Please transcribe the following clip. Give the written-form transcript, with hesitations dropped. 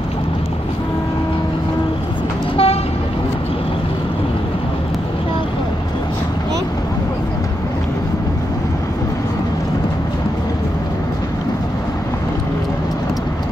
(no speech)